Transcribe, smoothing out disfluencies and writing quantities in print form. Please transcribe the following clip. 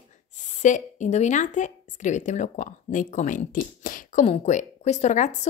Se indovinate, scrivetemelo qua nei commenti. Comunque, questo ragazzo